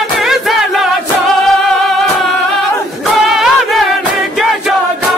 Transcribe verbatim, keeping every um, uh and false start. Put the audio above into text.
से लाशा। कौनैन के शाह।